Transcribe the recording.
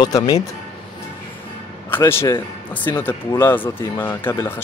לא תמיד. אחרי שעשינו את הפעולה הזאת עם הכבל.